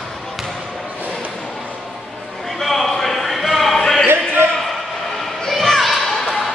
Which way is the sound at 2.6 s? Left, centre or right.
Centre.